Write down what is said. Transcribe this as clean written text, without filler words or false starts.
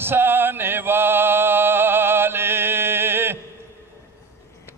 बरसाने वाले।